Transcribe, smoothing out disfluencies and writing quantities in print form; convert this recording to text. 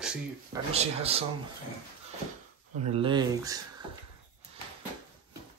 See, I know she has some on her legs.